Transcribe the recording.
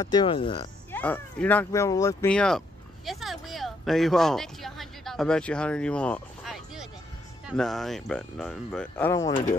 Not doing that. Yeah. You're not gonna be able to lift me up. Yes, I will. No, you won't. I bet you $100. I bet you 100 you won't. All right, do it then. No, I ain't betting nothing, but I don't want to do it.